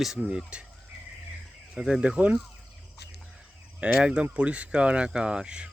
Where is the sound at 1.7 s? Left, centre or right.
Centre.